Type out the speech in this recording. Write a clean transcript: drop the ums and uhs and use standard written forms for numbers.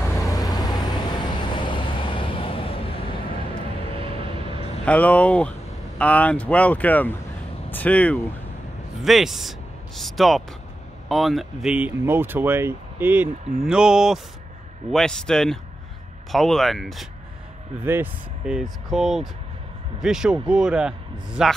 Hello and welcome to this stop on the motorway in northwestern Poland. This is called Wysoga.